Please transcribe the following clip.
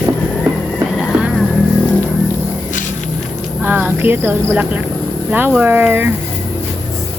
Wala. Ah, ang cute oh, bulaklak. Flower.